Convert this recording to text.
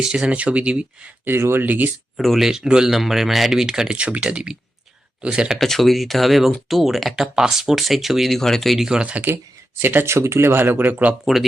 রেজিস্ট্রেশনের ছবি দিবি, যদি রোল লিখিস রোল নাম্বারের মানে অ্যাডমিট কার্ডের ছবিটা দিবি। তো সেটা একটা ছবি দিতে হবে। এবং তোর একটা পাসপোর্ট সাইজ ছবি যদি ঘরে তৈরি করা থাকে, সেটার ছবি তুলে ভালো করে ক্রপ করে।